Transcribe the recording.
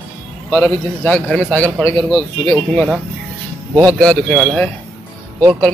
पर अभी जैसे जहाँ घर में साइकिल खड़े करूँगा, सुबह उठूँगा ना, बहुत गला दुखने वाला है। और कल।